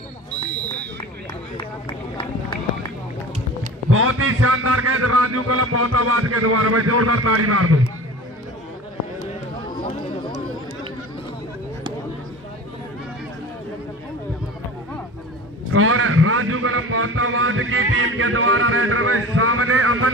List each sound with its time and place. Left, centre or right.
1.6 s run: centre
3.9 s a man's voice: right
15.7 s a man's voice: right